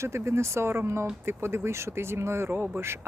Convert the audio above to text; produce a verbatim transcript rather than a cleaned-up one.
Тобі не соромно, ти подивись, що ти зі мною робиш.